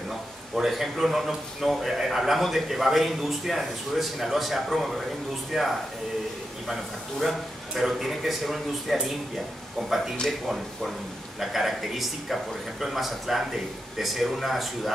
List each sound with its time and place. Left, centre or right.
0.6 s a man's voice: centre
11.3 s a man's voice: centre